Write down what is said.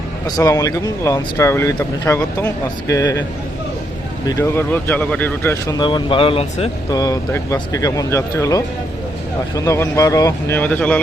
আসসালামু আলাইকুম, launch travel with আপনি স্বাগতম। আজকে ভিডিও করবো ঝালকাঠি রুটের সুন্দরবন 12 লঞ্চে। তো দেখবো আজকে কেমন যাত্রী হলো। আর সুন্দরবন 12 নিয়মিত চলাচল।